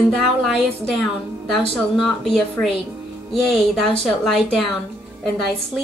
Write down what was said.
When thou liest down, thou shalt not be afraid. Yea, thou shalt lie down, and thy sleep.